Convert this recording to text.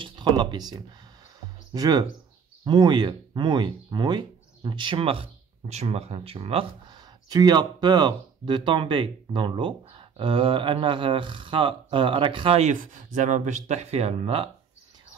تدخل la piscine. Je mouille, mouille, mouille. نتشمخ نتشمخ نتشمخ. Tu as peur de tomber dans l'eau. أنا راك خايف زعما باش تطيح فيها الماء.